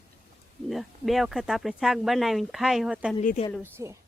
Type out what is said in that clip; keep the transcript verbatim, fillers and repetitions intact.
બે વખત આપણે શાક બનાવીને ખાઈ હોતન લીધેલું છે.